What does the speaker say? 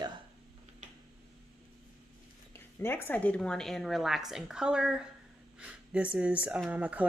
Next, I did one in Relax and Color. This is a color.